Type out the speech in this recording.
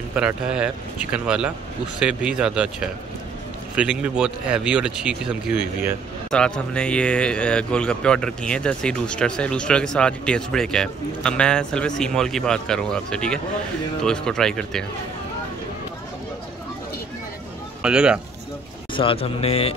पराठा है चिकन वाला, उससे भी ज़्यादा अच्छा है। फीलिंग भी बहुत हैवी और अच्छी किस्म की हुई हुई है। साथ हमने ये गोलगप्पे ऑर्डर किए हैं जैसे ही रूस्टर से। रूस्टर के साथ टेस्ट ब्रेक है। अब मैं असल में सी मॉल की बात कर रहा हूँ आपसे, ठीक है। तो इसको ट्राई करते हैं। मज़ेगा। साथ हमने।